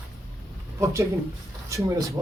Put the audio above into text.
법적인 측면에서.